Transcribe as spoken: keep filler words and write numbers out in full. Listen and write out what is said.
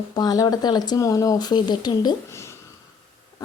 പാലവിടെ തിളച്ച് മോൻ ഓഫ് ചെയ്തിട്ടുണ്ട്.